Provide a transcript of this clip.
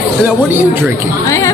Now, what are you drinking? I have